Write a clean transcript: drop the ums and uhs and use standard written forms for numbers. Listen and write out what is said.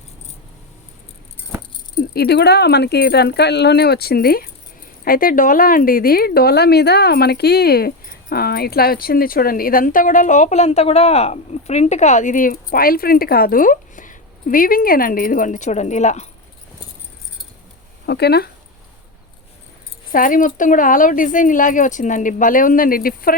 ఇది కూడా మనకి రన్కాలోనే వచ్చింది. అయితే డోలా అండి ఇది. డోలా మీద మనకి ఇట్లా వచ్చింది చూడండి. ఇదంతా కూడా లోపలంతా కూడా ప్రింట్ కాదు, ఇది ఫాయిల్ ప్రింట్ కాదు, వీవింగేనండి. ఇదిగోండి చూడండి ఇలా. ఓకేనా? శారీ మొత్తం కూడా all over design ఇలాగే వచ్చిందండి. భలే ఉందండి, డిఫరెంట్.